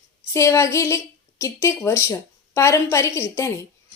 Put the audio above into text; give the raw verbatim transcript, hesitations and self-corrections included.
सेवा गेले कित्येक वर्ष पारंपरिकरित्याने.